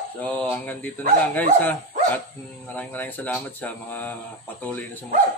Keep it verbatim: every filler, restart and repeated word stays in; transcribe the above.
So hanggang dito na lang guys ha. At maraming maraming salamat sa mga patuloy na sumusuporta.